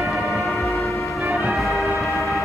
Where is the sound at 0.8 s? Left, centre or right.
Left.